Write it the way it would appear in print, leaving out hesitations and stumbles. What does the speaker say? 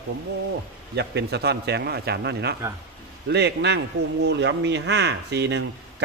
ผมโอ้อยากเป็นสะท้อนแสงเนาะอาจารย์เนาะนี่เนาะ ค่ะ เลขนั่งภูมิงูเหลือมมี541